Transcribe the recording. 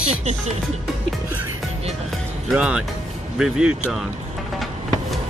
Right, review time.